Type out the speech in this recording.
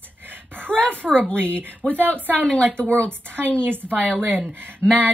Preferably without sounding like the world's tiniest violin, mad.